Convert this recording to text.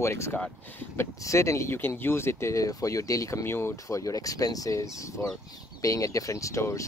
Forex card. But certainly you can use it for your daily commute, for your expenses, for paying at different stores.